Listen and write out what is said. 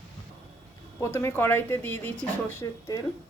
প্রথমে কড়াইতে দিয়ে দিয়েছি সর্ষের তেল।